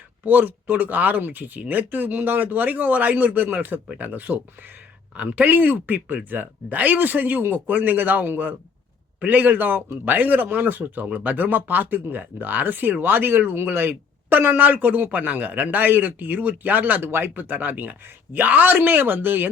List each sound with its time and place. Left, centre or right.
0.3 s speech: right